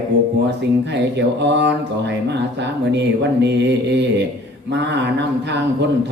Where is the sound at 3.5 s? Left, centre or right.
Right.